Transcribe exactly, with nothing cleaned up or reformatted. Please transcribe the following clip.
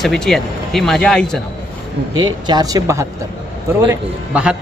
सभेची यादी, हे माझ्या आईचं नाव, हे चारशे बहात्तर, बरोबर आहे? बहात्तर.